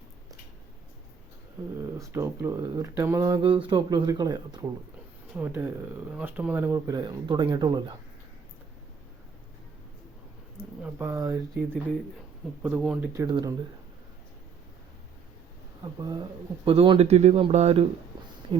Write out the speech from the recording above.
Stop return വന്നാൽ നമുക്ക് stop ലോസിൽ കളയാം, അത്രേ ഉള്ളൂ. മറ്റേ നഷ്ടം വന്നാലും കുഴപ്പമില്ല, തുടങ്ങിയിട്ടുള്ളല്ലോ. അപ്പോൾ ആ രീതിയിൽ 30 ക്വാണ്ടിറ്റി എടുത്തിട്ടുണ്ട്. അപ്പോൾ 30 ക്വാണ്ടിറ്റിയിൽ നമ്മുടെ ആ ഒരു.